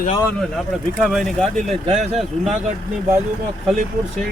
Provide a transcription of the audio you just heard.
જવાનું હોય ને આપણે ભીખાભાઈની ગાડી લઈને જાય છે જુનાગઢની બાજુમાં ખલીપુર.